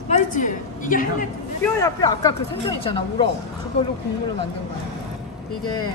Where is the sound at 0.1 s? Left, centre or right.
Left.